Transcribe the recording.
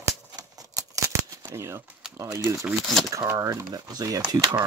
And you know, all you get is a reprint of the card, and that so you have two cards.